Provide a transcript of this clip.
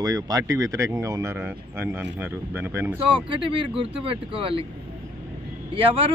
పార్టీకి వ్యతిరేకంగా ఉన్నారు అని అంటున్నారు, దానిపైన. సో ఒక్కటి మీరు గుర్తుపెట్టుకోవాలి, ఎవరు.